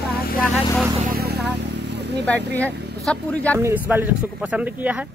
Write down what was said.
क्या है, कौन सा मॉडल का है, कितनी बैटरी है, तो सब पूरी जानकारी इस वाले रिक्शे को पसंद किया है।